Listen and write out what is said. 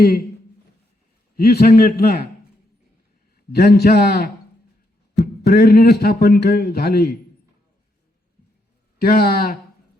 ही संघटना ज्यांच्या प्रेरणेने स्थापन झाली त्या.